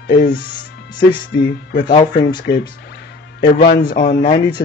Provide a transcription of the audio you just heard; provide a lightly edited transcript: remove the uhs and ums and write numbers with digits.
is 60 without frame skips. It runs on 90 to